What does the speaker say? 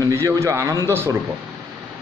ନିଜେ ହେଉଛ ଆନନ୍ଦ ସ୍ୱରୂପ।